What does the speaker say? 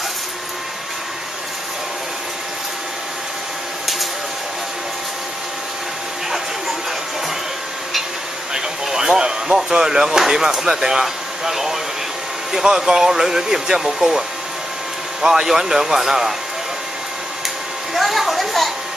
係咁破壞。剝咗佢兩個點啦，咁就定啦。而家攞開嗰啲。揭開個裏邊唔知有冇膏啊！哇！要揾兩個人啦。而家1號拎食。